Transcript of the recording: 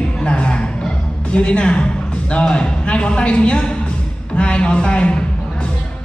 Là như thế nào? Rồi, hai ngón tay chú nhé. Hai ngón tay.